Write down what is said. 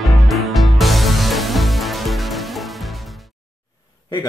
Hey